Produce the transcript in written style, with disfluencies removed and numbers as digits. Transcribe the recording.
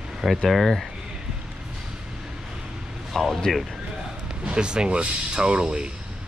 Right there. Oh, dude, this thing was totally